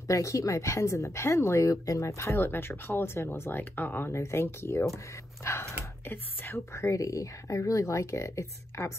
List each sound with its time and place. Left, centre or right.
0.1 s speech: left
1.7 s speech: left
4.1 s speech: left
6.0 s speech: left
6.7 s speech: left